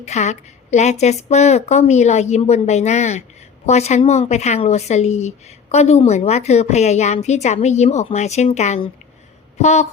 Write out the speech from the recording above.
คัก และเจสเปอร์ก็มีรอยยิ้มบนใบหน้า พอฉันมองไปทางโรซาลี ก็ดูเหมือนว่าเธอพยายามที่จะไม่ยิ้มออกมาเช่นกัน พ่อ